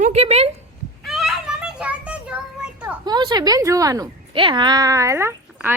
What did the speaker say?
શું કે બેન? શું છે બેન જોવાનું? એ હા, એલા. આ.